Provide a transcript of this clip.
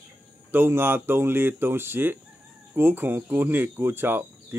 353438 9 9 92 96။ ဒီ